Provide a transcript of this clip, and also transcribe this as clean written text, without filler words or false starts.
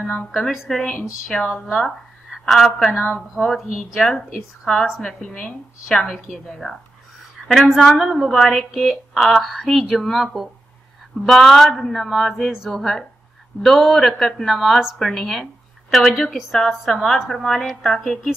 नाम कमेंट्स करें, इंशाअल्लाह आपका नाम बहुत ही जल्द इस ख़ास महफिल में शामिल किया जाएगा। रमज़ानुल मुबारक के आखिरी जुम्मा को बाद नमाज ज़ोहर 2 रकत नमाज पढ़नी है। तवज्जो के साथ समाअत फरमा लें ताकि किसी।